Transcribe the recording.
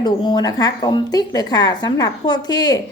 ดูกงูนะคะกลมติ๊กเลยค่ะสำหรับพวกที่